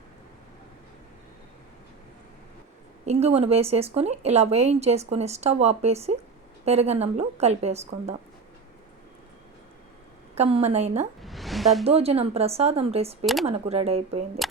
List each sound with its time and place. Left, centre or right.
3.1 s speech: right
10.3 s speech: right
11.2 s music: centre
11.9 s speech: right